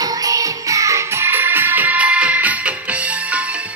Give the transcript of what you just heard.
Indahnya.